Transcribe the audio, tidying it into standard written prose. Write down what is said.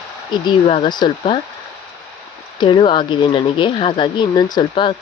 ಇದು ಇವಾಗ ಸ್ವಲ್ಪ ತೆಳು ಆಗಿದೆ ನನಗೆ, ಹಾಗಾಗಿ ಇನ್ನೊಂದು ಸ್ವಲ್ಪ.